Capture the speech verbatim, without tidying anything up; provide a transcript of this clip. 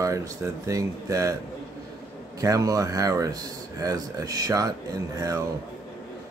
That think that Kamala Harris has a shot in hell.